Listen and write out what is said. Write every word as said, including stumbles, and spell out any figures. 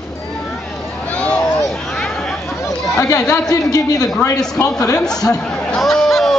Okay, that didn't give me the greatest confidence.